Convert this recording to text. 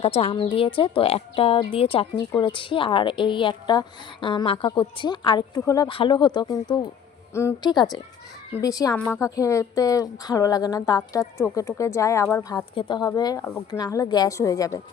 কাছে আম দিয়েছে, তো একটা দিয়ে চাটনি করেছি আর এই একটা মাখা করছি। আর একটু হলে ভালো হতো, কিন্তু ঠিক আছে, বেশি আম মাখা খেতে ভালো লাগে না, দাঁতটা চোখে টোকে যায়, আবার ভাত খেতে হবে, না হলে গ্যাস হয়ে যাবে।